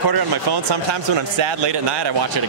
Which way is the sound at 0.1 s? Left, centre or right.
Right.